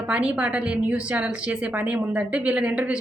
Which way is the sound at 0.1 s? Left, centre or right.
Centre.